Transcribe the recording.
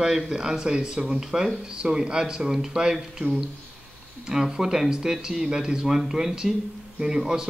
5, the answer is 75. So we add 75 to 4 times 30, that is 120. Then we also